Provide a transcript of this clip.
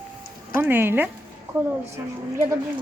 O neyle? Kolalı sanırım ya da bu.